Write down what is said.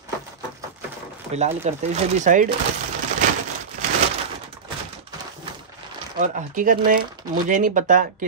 फिलहाल करते हैं इसे भी साइड। और हकीकत में मुझे नहीं पता कि